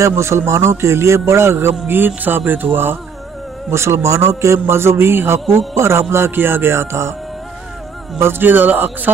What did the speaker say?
मुसलमानों के लिए बड़ा गमगीन साबित हुआ। मुसलमानों के मजहबी हकूक़ पर हमला किया गया था। मस्जिद अल अक्सा।